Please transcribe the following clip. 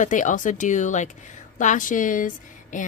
But they also do like lashes and